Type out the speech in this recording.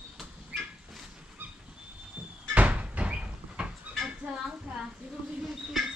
Porcelanka.